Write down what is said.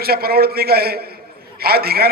परवडत नाही का हे? हा धिंगाणा.